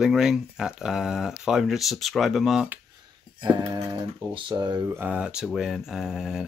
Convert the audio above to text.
Ring at 500 subscriber mark, and also to win an